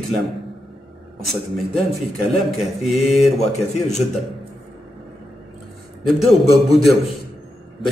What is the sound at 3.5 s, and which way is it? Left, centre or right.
Speech, left.